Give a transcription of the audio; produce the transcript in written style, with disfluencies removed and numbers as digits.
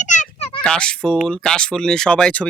কাশফুল, কাশফুল নিয়ে সবাই ছবি।